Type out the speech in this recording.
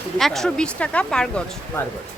120 টাকা পার গজ। পার গজ।